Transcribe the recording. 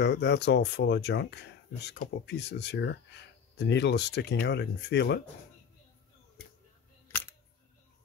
That's all full of junk. There's a couple of pieces here. The needle is sticking out. I can feel it.